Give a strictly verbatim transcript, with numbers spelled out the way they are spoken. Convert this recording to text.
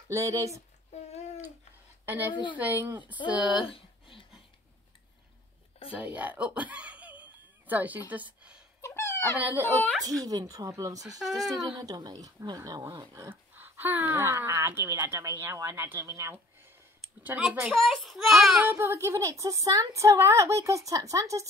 Ladies and everything. So, so yeah. Oh, sorry, she's just having a little teething problem, so she's just needing a dummy right now, aren't you? Ah, give me that dummy. I want that dummy now. We're trying to give it. I know, but we're giving it to Santa, aren't we? Because Santa's